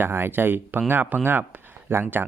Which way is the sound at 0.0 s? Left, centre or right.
Right.